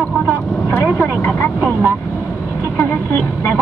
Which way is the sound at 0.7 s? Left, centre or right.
Centre.